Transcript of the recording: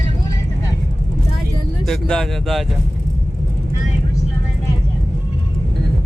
दाजा. दाजा.